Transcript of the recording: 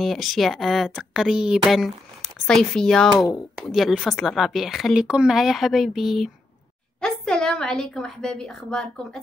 أشياء تقريبا صيفية وديال الفصل الربيع. خليكم معايا حبايبي. السلام عليكم أحبابي، أخباركم؟